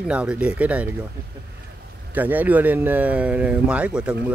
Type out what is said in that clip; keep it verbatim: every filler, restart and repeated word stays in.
Nào để để cái này được rồi. Chả nhẽ đưa lên mái của tầng mười.